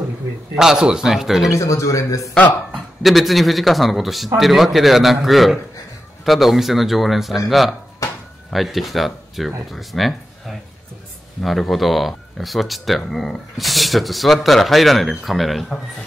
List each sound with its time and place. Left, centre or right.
0.6 s speech: centre
1.6 s a man's voice: left
2.7 s speech: centre